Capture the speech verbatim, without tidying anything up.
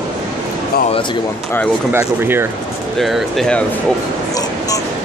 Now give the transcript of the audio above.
Oh, that's a good one. All right, we'll come back over here. There they have, oh, oh, oh.